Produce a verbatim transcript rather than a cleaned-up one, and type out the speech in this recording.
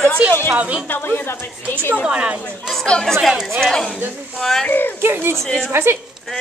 Can see over top of me. What you going out here? Let's go. Ready? One. Gary, did you, did you press it?